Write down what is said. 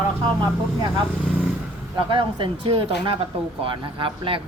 เราเข้ามาปุ๊บเนี่ยครับ เราก็ต้องเซ็นชื่อตรงหน้าประตูก่อนนะครับแลก